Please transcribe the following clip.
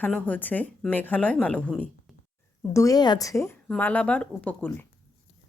হয়েছে মেঘালয় মালভূমি। দুয়ে আছে মালাবার উপকূল।